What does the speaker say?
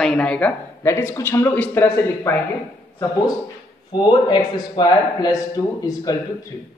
Sign आएगा। That is कुछ हम लोग इस तरह से लिख पाएंगे, suppose 4x² plus 2 = 3।